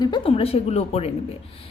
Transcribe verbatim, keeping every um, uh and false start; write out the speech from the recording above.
দিবে, তোমরা সেগুলোও পড়ে নেবে।